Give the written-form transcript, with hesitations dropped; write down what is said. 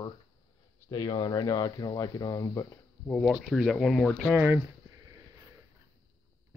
Or stay on. Right now I kind of like it on, but we'll walk through that one more time.